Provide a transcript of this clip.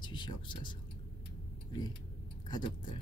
주시옵소서. 우리 가족들.